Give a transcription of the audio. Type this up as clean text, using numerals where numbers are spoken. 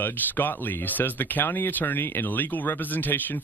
Judge Scott Lee says the county attorney and legal representation